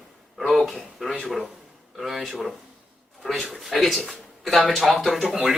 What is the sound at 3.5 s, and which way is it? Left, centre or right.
Speech, centre.